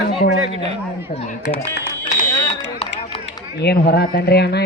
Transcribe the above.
ಏನ್ ಹೊರತನ್ರಿ ಅಣ್ಣ.